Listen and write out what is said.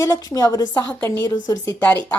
ವಿಜಯಲಕ್ಷ್ಮಿ ಅವರು ಸಹ ಕಣ್ಣೀರು ಸುರಿಸಿದ್ದಾರೆ.